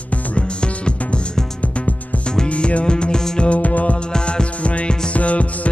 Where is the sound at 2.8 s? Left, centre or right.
Left.